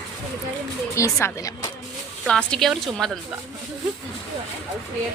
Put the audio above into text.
ഈ സാധനം plastic cover ചുമ്മാ തന്നതാ.